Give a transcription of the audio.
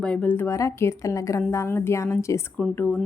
Bible ద్వారా కీర్తనల గ్రంథాలను ధ్యానం చేసుకుంటూ.